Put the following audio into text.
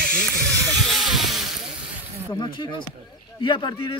Los más chicos, y a partir de